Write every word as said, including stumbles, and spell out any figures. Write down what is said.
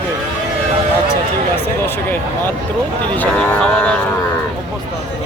আচ্ছা ঠিক আছে দর্শকে, মাত্র তিরিশ হাজার। খাওয়া দাওয়া অভ্যস্ত আছে।